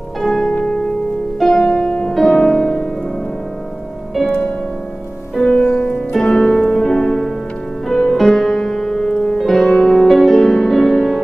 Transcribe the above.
(no speech)